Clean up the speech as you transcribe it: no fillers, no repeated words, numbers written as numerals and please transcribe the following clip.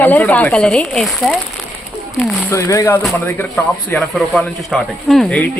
Colour కా కలరే. Yes sir. So ఇవే కాదు, మన దగ్గర టాప్స్ 80 రూపాయల నుంచి స్టార్టింగ్. 80.